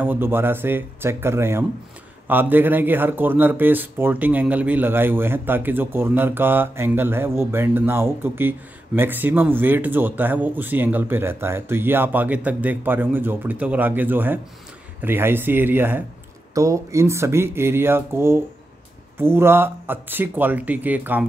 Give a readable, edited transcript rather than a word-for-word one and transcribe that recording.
वो दोबारा से चेक कर रहे हैं हम। आप देख रहे हैं कि हर कॉर्नर पे सपोर्टिंग एंगल भी लगाए हुए हैं ताकि जो कॉर्नर का एंगल है वो बेंड ना हो, क्योंकि मैक्सिमम वेट जो होता है वो उसी एंगल पे रहता है। तो ये आप आगे तक देख पा रहे होंगे झोपड़ी तक, और आगे जो है रिहायशी एरिया है। तो इन सभी एरिया को पूरा अच्छी क्वालिटी के काम।